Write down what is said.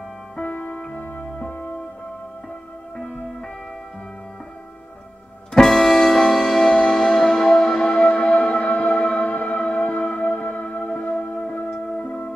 (no speech)